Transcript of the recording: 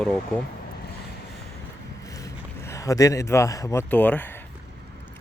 Року. 1,2 мотор.